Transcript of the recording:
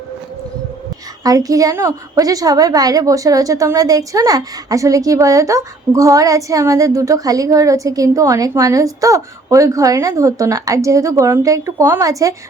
আর কি জানো, ওই যে সবাই বাইরে বসে রয়েছে, তোমরা দেখছো না? আসলে কি বলতো, ঘর আছে আমাদের দুটো খালি ঘর রয়েছে, কিন্তু অনেক মানুষ তো ওই ঘরে না ধরতো না। আর যেহেতু গরমটা একটু কম আছে,